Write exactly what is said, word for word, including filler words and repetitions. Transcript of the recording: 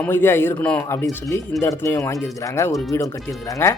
அமைதியாக இருக்கணும் அப்படின்னு சொல்லி இந்த இடத்துலையும் வாங்கியிருக்கிறாங்க. ஒரு வீடும் கட்டியிருக்கிறாங்க.